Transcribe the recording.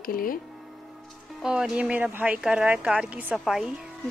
के लिए। और ये मेरा भाई कर रहा है कार की सफाई।